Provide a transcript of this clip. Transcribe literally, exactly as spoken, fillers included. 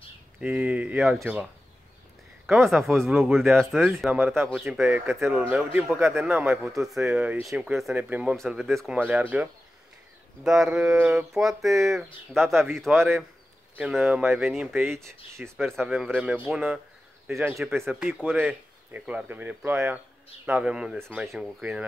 E, e altceva. Cam asta a fost vlogul de astăzi. L-am arătat puțin pe cățelul meu. Din păcate n-am mai putut să ieșim cu el, să ne plimbăm, să-l vedeți cum aleargă. Dar poate data viitoare, când mai venim pe aici și sper să avem vreme bună, deja începe să picure, e clar că vine ploaia, n-avem unde să mai ieșim cu câinele.